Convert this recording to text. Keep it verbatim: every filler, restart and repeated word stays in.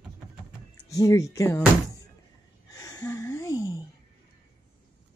Here he comes. Hi.